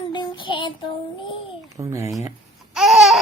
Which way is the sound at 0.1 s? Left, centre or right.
Centre.